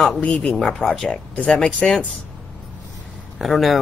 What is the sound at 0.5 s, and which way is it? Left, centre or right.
Speech, centre.